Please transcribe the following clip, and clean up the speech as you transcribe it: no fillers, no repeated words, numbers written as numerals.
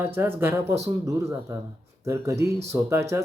घरापासून दूर जाताना, तर कधी स्वतःच्याच.